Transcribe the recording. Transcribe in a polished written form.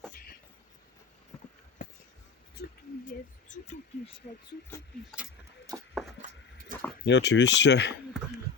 Co tu jest? Co tu pisze? Co tu pisze? I oczywiście.